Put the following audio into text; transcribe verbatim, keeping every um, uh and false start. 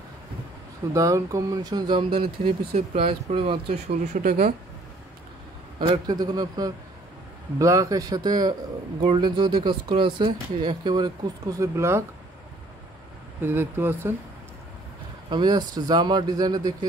তো দারুণ combination Jamdani three পিসের প্রাইস পড়ে মাত্র ষোলোশো টাকা। আর একটা দেখুন আপনার ব্ল্যাকের সাথে গোল্ডেন জরি কাজ করা আছে, একেবারে কুচকুচে ব্ল্যাক, এই যে দেখতে পাচ্ছেন। আমি জাস্ট জামা ডিজাইনে দেখে।